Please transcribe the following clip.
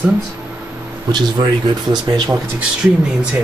Which is very good for this benchmark. It's extremely intense.